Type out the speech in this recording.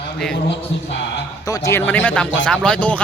นี่ โต๊ะจีนวันนี้ไม่ต่ำกว่า 300 โต๊ะ